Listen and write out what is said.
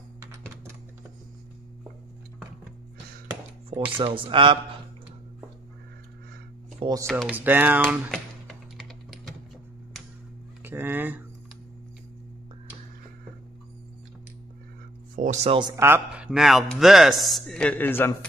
Four cells up, four cells down. Okay. Four cells up. Now this is